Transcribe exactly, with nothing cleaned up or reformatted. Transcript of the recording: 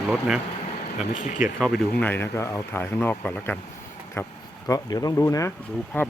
รถนะ อันนี้ขี้เกียจเข้าไปดูข้างในนะก็เอาถ่ายข้างนอกก่อนแล้วกัน ครับ ก็เดี๋ยวต้องดูนะ ดูภาพ